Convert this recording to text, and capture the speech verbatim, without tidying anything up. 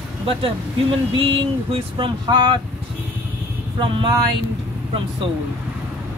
But a human being who is from heart, from mind, from soul.